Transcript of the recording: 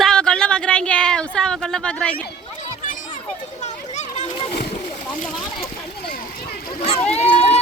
உஷாவை கொல்ல பாக்குறாங்க, உஷாவை கொல்ல பாக்குறாங்க.